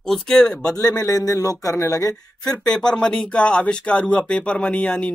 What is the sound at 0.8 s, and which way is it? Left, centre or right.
A man's voice, left.